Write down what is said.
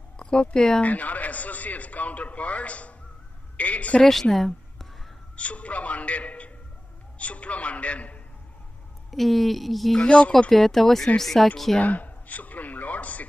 Копия Кришны. И ее копия — это 8 сакхи.